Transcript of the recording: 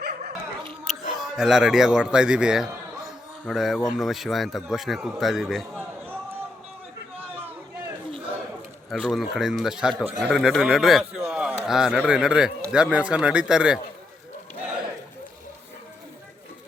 ಎಲ್ಲ ರೆಡಿಯಾಗಿ ಹೊರಡ್ತಾ ಇದ್ದೀವಿ ನೋಡಿ. ಓಂ ನಮಃ ಶಿವಾಯ ಅಂತ ಘೋಷಣೆ ಕೂಗ್ತಾ ಇದ್ದೀವಿ. ಎಲ್ಲರೂ ಒಂದೊಂದು ಕಡೆಯಿಂದ ಸ್ಟಾರ್ಟು. ನಡ್ರಿ ನಡ್ರಿ ನಡ್ರಿ, ಹಾಂ ನಡ್ರಿ ನಡ್ರಿ, ದೇವ್ರ ನೆನ್ಸ್ಕೊಂಡು ನಡೀತಾರ್ರಿ.